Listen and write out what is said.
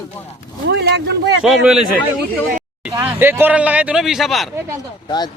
সব লয়ে লেছে। এই করার লাগাই তো না বিষ আবার।